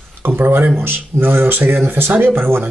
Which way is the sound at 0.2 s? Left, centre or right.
Right.